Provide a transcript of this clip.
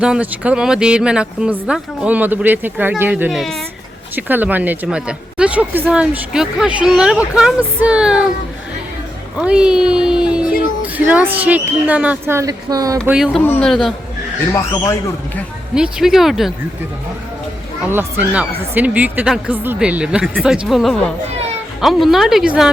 Buradan da çıkalım ama değirmen aklımızda. Olmadı buraya tekrar geri döneriz. Çıkalım anneciğim hadi. Bu da çok güzelmiş. Gökhan, şunlara bakar mısın? Ay, kiraz şeklinde anahtarlıklar. Bayıldım bunlara da. Benim akrabayı gördüm, gel. Ne, kimi gördün? Büyük dedem bak. Allah seni ne yapmasın. Senin büyük deden Kızılderili mi? Saçmalama. Ama bunlar da güzel.